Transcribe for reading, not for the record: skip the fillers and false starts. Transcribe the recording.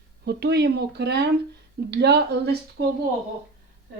Готуємо крем для листкового.